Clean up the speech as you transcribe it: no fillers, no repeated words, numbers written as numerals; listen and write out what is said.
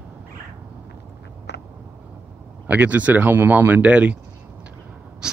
I get to sit at home with Mama and Daddy.